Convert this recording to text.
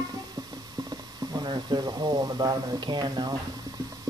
Wonder if there's a hole in the bottom of the can now.